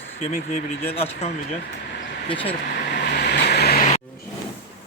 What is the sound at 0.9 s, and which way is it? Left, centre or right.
Speech, left.